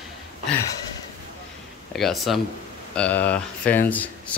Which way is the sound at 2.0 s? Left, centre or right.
Centre.